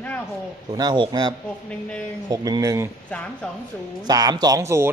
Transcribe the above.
56 056นะครับ 611 611 320 320